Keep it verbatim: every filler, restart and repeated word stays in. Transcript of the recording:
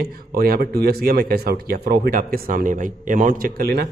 और यहाँ पे टू एक्स किया, मैं कैश आउट किया, प्रॉफिट आपके सामने है भाई। अमाउंट चेक कर लेना।